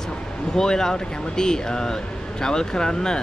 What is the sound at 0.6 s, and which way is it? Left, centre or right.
Speech, centre.